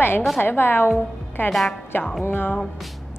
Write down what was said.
Bạn có thể vào cài đặt, chọn.